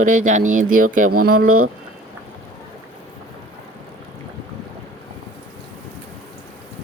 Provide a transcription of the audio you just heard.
করে জানিয়ে দিও কেমন হলো।